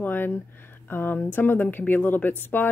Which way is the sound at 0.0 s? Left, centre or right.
Left.